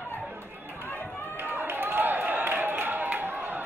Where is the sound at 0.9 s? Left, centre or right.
Left.